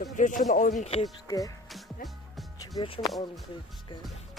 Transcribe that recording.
Ich hab jetzt schon Augenkrebs, gell? Ich hab jetzt schon Augenkrebs, gell?